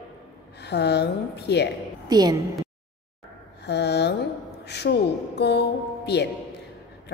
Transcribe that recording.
横撇点，横竖钩点。